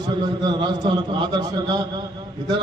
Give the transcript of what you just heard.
ఇతర రాష్ట్రాలకు ఆదర్శంగా ఇతర.